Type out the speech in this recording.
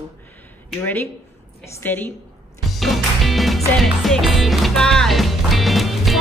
You ready? Steady. Go. 7, 6, 5.